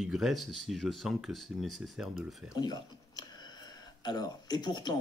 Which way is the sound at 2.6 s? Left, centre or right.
Centre.